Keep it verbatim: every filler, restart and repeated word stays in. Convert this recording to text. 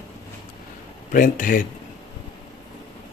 Print head.